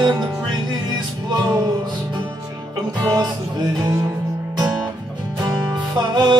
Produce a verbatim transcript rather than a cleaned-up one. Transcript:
The breeze blows from across the veil. Fire.